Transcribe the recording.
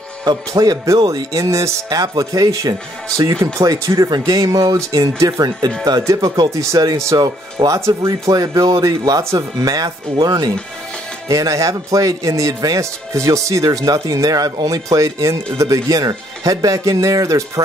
Of playability in this application. So you can play two different game modes in different difficulty settings. So lots of replayability, lots of math learning. And I haven't played in the advanced because you'll see there's nothing there. I've only played in the beginner. Head back in there. There's